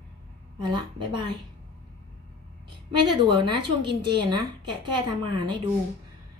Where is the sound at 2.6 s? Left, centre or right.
Centre.